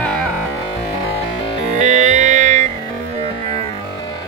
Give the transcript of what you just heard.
(no speech)